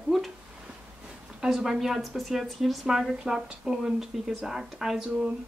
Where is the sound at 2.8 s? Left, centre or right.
Centre.